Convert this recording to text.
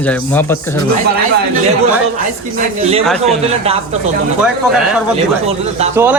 যায় মোহাব্বত কা শরবত। লেবু শরবত হলে ডাবটা চলতো না। কয়েক প্রকার শরবত দিবা। চলে।